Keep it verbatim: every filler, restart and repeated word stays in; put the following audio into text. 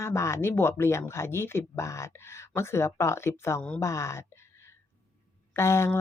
บาท นี่บวบเหลี่ยมค่ะ ยี่สิบ บาท มะเขือเปราะ สิบสอง บาท แตง